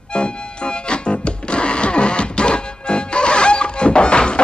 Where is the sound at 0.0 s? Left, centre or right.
Left.